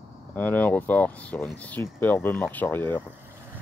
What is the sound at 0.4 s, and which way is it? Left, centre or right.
Speech, centre.